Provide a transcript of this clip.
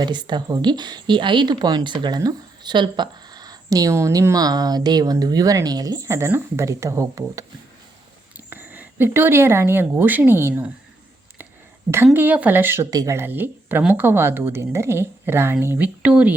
ವಿವರಿಸ್ತಾ ಹೋಗಿ. ಈ 5 ಪಾಯಿಂಟ್ಸ್ಗಳನ್ನು ಸ್ವಲ್ಪ ನೀವು ನಿಮ್ಮದೇ ಒಂದು ವಿವರಣೆಯಲ್ಲಿ ಅದನ್ನು ಬರಿತಾ ಹೋಗ್ಬೋದು. ವಿಕ್ಟೋರಿಯಾ ರಾಣಿಯ ಘೋಷಣೆ ಏನು? ದಂಗೆಯ ಫಲಶ್ರುತಿಗಳಲ್ಲಿ ಪ್ರಮುಖವಾದುದೆಂದರೆ ರಾಣಿ ವಿಕ್ಟೋರಿಯಾ.